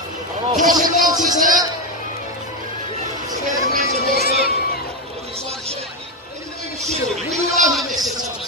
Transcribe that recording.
Crossing dances there. So there's the mental horse. Looking slightly shaky. In the name of chivalry, will you allow him, Mr. Thomas?